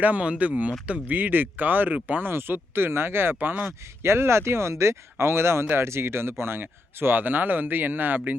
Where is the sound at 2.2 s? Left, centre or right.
Right.